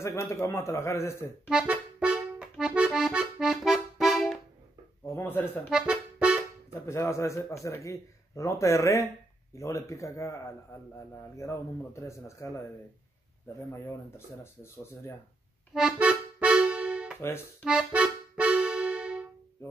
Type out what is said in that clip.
El segmento que vamos a trabajar es este. O vamos a hacer esta. Esta pesada va a ser aquí la nota de re y luego le pica acá al grado número 3 en la escala de re mayor en terceras. Eso sería. Pues.